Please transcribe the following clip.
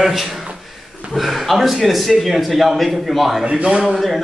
I'm just gonna sit here until y'all make up your mind. Are we going over there or not?